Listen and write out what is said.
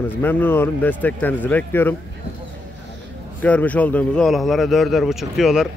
Memnun olurum. Desteklerinizi bekliyorum. Görmüş olduğumuz oğlaklara 4'er buçuk diyorlar.